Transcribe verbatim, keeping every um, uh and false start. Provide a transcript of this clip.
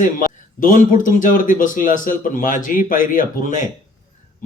दोन फूट तुमच्यावरती बसलेलं असेल, पण माझी पायरी अपूर्ण आहे.